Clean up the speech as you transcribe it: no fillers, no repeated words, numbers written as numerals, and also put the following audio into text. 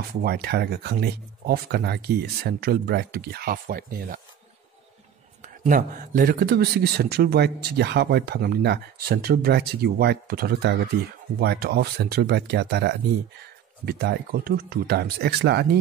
White ꯍꯥꯏꯔꯒ ꯈꯪꯅꯩ। ꯑꯣꯐ ꯀꯅꯥꯒꯤ? ꯁꯦꯟꯇ꯭ꯔꯦꯜ ꯕ꯭ꯔꯥꯏꯠꯇꯨꯒꯤ ꯍꯥꯐ ꯋꯥꯏꯠꯅꯦꯅ। Now ꯂꯩꯔꯛꯀꯗꯕꯁꯤꯒꯤ central ꯋꯥꯏꯠꯁꯤꯒꯤ half white ꯐꯪꯉꯕꯅꯤꯅ central ꯕ꯭ꯔꯥꯏꯠꯁꯤꯒꯤ white ꯄꯨꯊꯣꯔꯛ ꯇꯥꯔꯒꯗꯤ white of central bright ꯀꯌꯥ ꯇꯥꯔꯛꯑꯅꯤ? Beta equal to 2 times x ꯂꯥꯛꯑꯅꯤ।